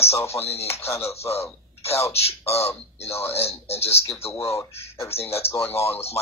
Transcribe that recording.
Myself on any kind of couch, and just give the world everything that's going on with my.